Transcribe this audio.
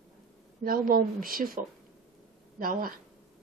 有冇唔舒服？有啊。